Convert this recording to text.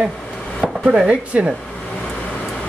Put an X in it.